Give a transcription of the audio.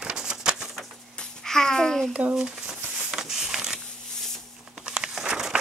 There you go.